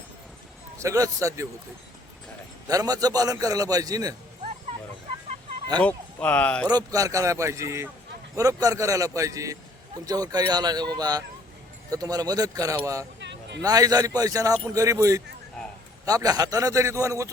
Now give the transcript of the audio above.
सगळंच साध्य होते. खरंय. धर्माचं पालन करायला पाहिजे ना. बरोबर. हा? खूप परोपकार करायला पाहिजे, परोपकार करायला पाहिजे. तुमच्यावर काही आला का बाबा तर तुम्हाला मदत करावा. नाही झाली पैशानं, आपण गरीब होईत, तर आपल्या हातानं तरी दोन.